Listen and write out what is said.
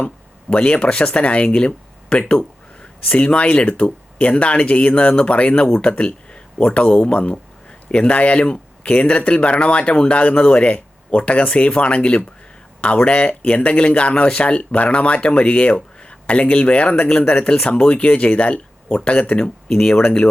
വലിയ പ്രശസ്തനായെങ്കിലും പെട്ടു, സിനിമയിലെടുത്തു. എന്താണ് ചെയ്യുന്നതെന്ന് പറയുന്ന കൂട്ടത്തിൽ ഒട്ടകവും വന്നു. എന്തായാലും കേന്ദ്രത്തിൽ ഭരണമാറ്റം ഉണ്ടാകുന്നതുവരെ ഒട്ടകം സേഫാണെങ്കിലും അവിടെ എന്തെങ്കിലും കാരണവശാൽ ഭരണമാറ്റം വരികയോ അല്ലെങ്കിൽ വേറെന്തെങ്കിലും തരത്തിൽ സംഭവിക്കുകയോ ചെയ്താൽ ഒട്ടകത്തിനും ഇനി എവിടെങ്കിലും.